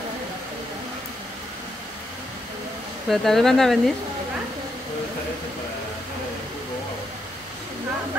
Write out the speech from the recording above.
Pero tal vez van a venir.